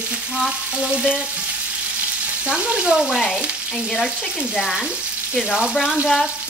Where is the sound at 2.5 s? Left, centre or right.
Centre.